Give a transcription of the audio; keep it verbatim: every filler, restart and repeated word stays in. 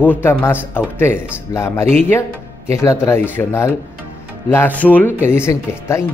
Gusta más a ustedes? La amarilla, que es la tradicional, la azul, que dicen que está